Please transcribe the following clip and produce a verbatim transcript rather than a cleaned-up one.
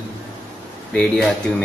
Radioactive.